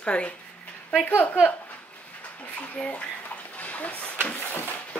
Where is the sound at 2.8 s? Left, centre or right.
Left.